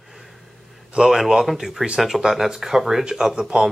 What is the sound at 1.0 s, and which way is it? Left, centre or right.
Speech, centre.